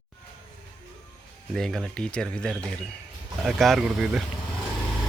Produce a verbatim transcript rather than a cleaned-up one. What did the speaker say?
ಎಂಕಲ್ನ teacher ಬಿದರ್ದೇರು car ಕೊಡ್ತಿದ್ದು.